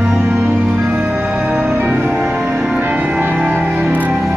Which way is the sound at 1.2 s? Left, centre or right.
Right.